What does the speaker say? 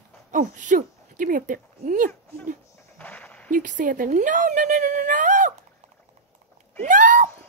Oh, shoot. Get me up there. Yeah. You can stay up there. No, no, no, no, no, no! No!